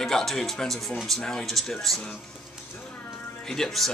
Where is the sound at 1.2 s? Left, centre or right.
Centre.